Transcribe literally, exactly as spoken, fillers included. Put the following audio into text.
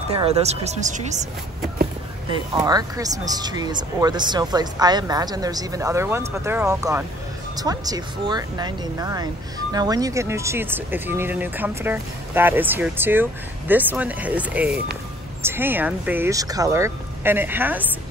There are those Christmas trees. They are Christmas trees or the snowflakes. I imagine there's even other ones, but they're all gone. twenty-four ninety-nine. Now, when you get new sheets, if you need a new comforter, that is here too. This one is a tan beige color, and it has